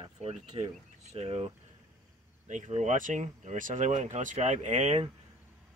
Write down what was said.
4-2. So, thank you for watching. Don't forget to like button, comment, subscribe, and.